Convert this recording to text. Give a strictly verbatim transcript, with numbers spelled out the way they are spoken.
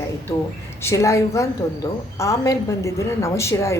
ಆಯಿತು. ಶಿಲಾಯುಗ ಅಂತ ಒಂದು, ಆಮೇಲೆ ಬಂದಿದ್ದನ್ನು ನವಶಿಲಾಯುಗ.